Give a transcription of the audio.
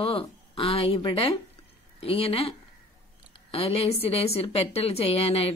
ഇവിടെ ഇങ്ങനെ lazy lazy petal ചെയ്യാനായിട്ട്.